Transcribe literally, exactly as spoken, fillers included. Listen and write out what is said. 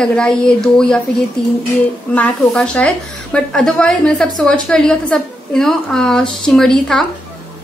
लग रहा है ये दो या फिर ये तीन, ये मैट होगा शायद, बट अदरवाइज मैंने सब स्वॉच कर लिया था, सब you know shimmery था।